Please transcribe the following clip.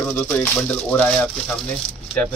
दोस्तों एक बंडल और आया आपके सामने इस टाइप।